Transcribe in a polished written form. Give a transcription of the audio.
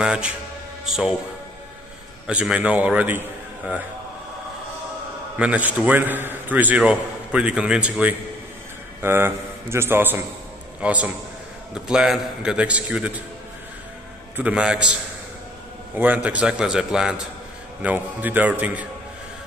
Match. So, as you may know already, managed to win 3-0 pretty convincingly. Just awesome, awesome. The plan got executed to the max, went exactly as I planned, did everything.